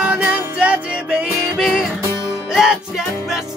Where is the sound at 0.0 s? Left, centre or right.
Centre.